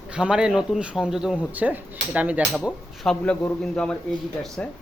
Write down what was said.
খামারে নতুন সংযোজন হচ্ছে, সেটা আমি দেখাবো। সবগুলো গরু কিন্তু আমার এই দিকে আসছে।